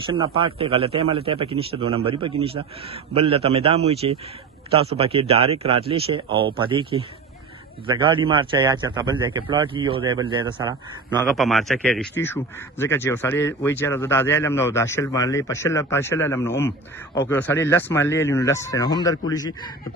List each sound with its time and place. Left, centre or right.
0.0 s a man's voice: centre
11.2 s a man's voice: centre